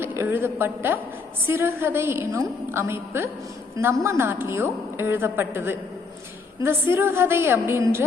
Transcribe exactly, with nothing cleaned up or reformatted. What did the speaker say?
எழுதப்பட்ட சிறுகதை எனும் அமைப்பு நம்ம நாட்டிலையும் எழுதப்பட்டது. இந்த சிறுகதை அப்படின்ற.